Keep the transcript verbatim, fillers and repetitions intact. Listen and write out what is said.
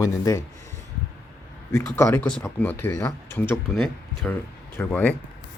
했는데 윗끝과 아래끝을 바꾸면 어떻게 되냐? 정적분의 결, 결과에.